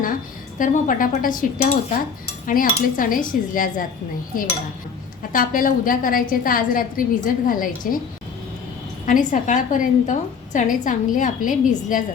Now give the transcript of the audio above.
ना तर मग पटापटा शिट्ट्या होतात आणि आपले चणे शिजल्या जात नाही. हे बघा, आता आपल्याला उद्या करायचे तर आज रात्री भिजत घालायचे आणि सकाळपर्यंत चणे चांगले आपले भिजल्या जातात.